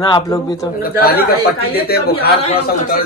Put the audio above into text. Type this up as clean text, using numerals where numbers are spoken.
ना आप लोग भी तो। पानी का पट्टी देते हैं, बुखार थोड़ा सा उतर।